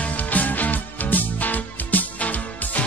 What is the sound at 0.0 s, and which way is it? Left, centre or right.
Music, left.